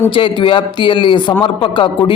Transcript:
ಪಂಚಾಯತ್ ವ್ಯಾಪ್ತಿಯಲ್ಲಿ ಸಮರ್ಪಕ ಕುಡಿಯುವ.